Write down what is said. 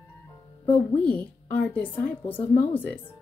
But we are disciples of Moses.